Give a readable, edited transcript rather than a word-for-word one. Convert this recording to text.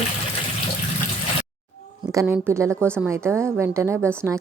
ఇంకా నేను పిల్లల కోసం అయితే వెంటనే స్నాక్స్.